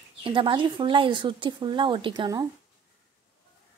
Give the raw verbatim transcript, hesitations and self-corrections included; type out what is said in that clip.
இந்த மாதிரி ஃபுல்லாக இது சுற்றி ஃபுல்லாக ஒட்டிக்கணும்.